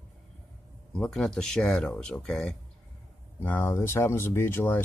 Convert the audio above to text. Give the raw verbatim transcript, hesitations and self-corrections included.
I'm looking at the shadows, okay? Now, this happens to be July.